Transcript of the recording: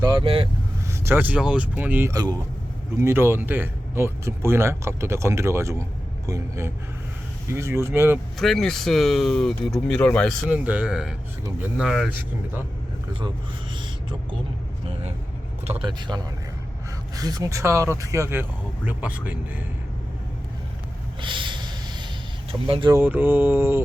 다음에 제가 지적하고 싶은 건 이, 아이고, 룸미러인데, 지금 보이나요? 각도 내가 건드려 가지고 보이는. 예. 이게 지금 요즘에는 frameless 룸미러를 많이 쓰는데 지금 옛날식입니다. 예, 그래서 조금, 예, 구닥다리 티가 나네요. 시승차로 특이하게 블랙박스가 있네. 전반적으로.